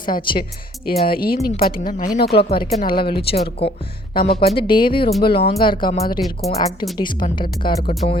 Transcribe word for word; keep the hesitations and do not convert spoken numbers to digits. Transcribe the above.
ஆச்சு. ஈவினிங் பார்த்திங்கன்னா நைன் ஓ கிளாக் வரைக்கும் நல்லா வெளிச்சம் இருக்கும். நமக்கு வந்து டேவே ரொம்ப லாங்காக இருக்க மாதிரி இருக்கும். ஆக்டிவிட்டீஸ் பண்ணுறதுக்காக இருக்கட்டும்.